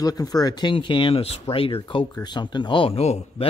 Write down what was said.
Looking for a tin can of Sprite or Coke or something. Oh no,